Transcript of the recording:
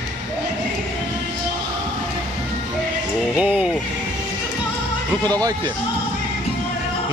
Ого! Руку давайте.